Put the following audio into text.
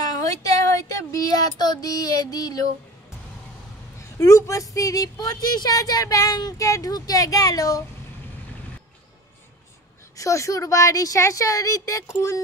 হইতে হইতে বিয়া তো দিয়ে দিল। রূপশ্রী 25,000 ব্যাংকে ঢুকে গেল। শ্বশুর বাড়ি শাশুড়িতে খুন।